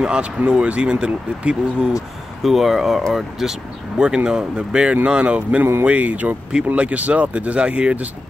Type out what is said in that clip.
Entrepreneurs, even the people who are just working the bare none of minimum wage, or people like yourself that just out here just